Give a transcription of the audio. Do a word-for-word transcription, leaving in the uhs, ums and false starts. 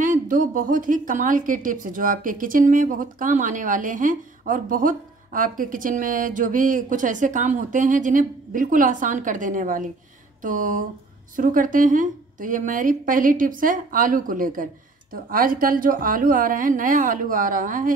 दो बहुत ही कमाल के टिप्स जो आपके किचन में बहुत काम आने वाले हैं और बहुत आपके किचन में जो भी कुछ ऐसे काम होते हैं जिन्हें बिल्कुल आसान कर देने वाली। तो शुरू करते हैं। तो ये मेरी पहली टिप्स है आलू को लेकर। तो आजकल जो आलू आ रहे हैं, नया आलू आ रहा है।